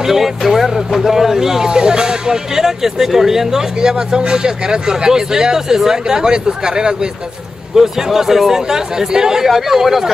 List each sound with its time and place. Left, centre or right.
0.0 s speech: centre
1.7 s speech: right
3.9 s speech: right
9.5 s speech: centre